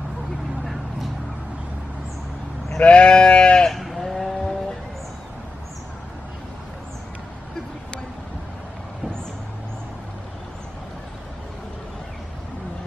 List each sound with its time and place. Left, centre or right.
2.8 s sheep: left
3.7 s sheep: centre